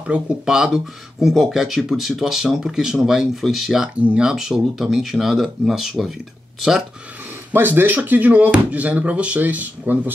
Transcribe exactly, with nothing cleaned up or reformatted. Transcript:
Preocupado com qualquer tipo de situação, porque isso não vai influenciar em absolutamente nada na sua vida, certo? Mas deixo aqui de novo dizendo para vocês, quando